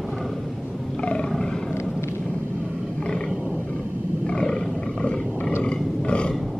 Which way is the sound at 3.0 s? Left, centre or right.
Centre.